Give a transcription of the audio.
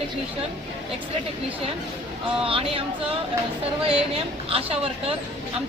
Technician, x ray technician आणि आमचं सर्व ANM, आशा वर्कर.